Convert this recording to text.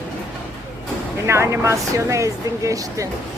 Yine animasyonu ezdin geçtin.